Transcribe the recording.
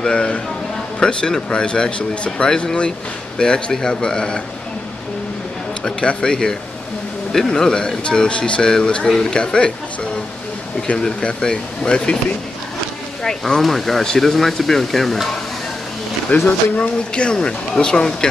The Press Enterprise, actually, surprisingly, they actually have a cafe here. I didn't know that until she said, let's go to the cafe. So we came to the cafe. Right, Fifi? Right. Oh my gosh, she doesn't like to be on camera. There's nothing wrong with camera. What's wrong with camera?